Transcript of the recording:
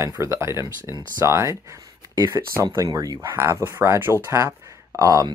For the items inside. If it's something where you have a fragile tap,